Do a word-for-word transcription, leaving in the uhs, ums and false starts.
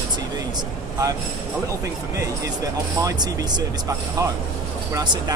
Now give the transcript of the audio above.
T Vs. Um, a little thing for me is that on my T V service back at home, when I sit down